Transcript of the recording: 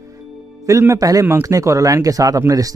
film में पहले monk ने कोरालाइन के साथ अपने रिश्ते